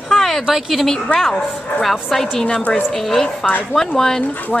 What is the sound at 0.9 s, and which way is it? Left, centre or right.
Speech, centre.